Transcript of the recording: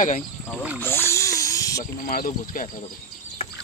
કઈ હવે ઊંડા બાકી મેં મારા દો ભૂચકા હતા તો.